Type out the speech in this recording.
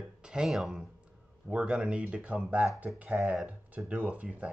CAM, we're going to need to come back to CAD to do a few things.